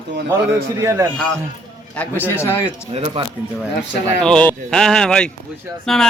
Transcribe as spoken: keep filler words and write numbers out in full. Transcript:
বড় সিরিয়াল। একবার শেষ হয়ে গেছে। এটা পাট কিনতে ভাই। ও হ্যাঁ হ্যাঁ ভাই, না না।